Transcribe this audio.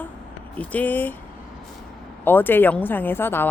이제 어제 영상에서 나와.